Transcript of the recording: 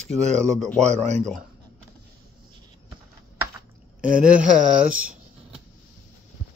A little bit wider angle. And it has